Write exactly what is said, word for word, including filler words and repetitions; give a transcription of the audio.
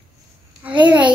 Aveva.